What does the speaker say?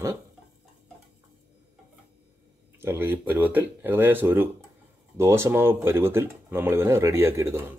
ഈ പരുവത്തിൽ ഏകദേശം ഒരു ദോശമാവ് പരുവത്തിൽ നമ്മളിവനെ റെഡിയാക്കി എടുക്കുന്നുണ്ട്.